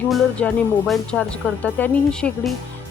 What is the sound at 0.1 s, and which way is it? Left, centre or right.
Speech, centre.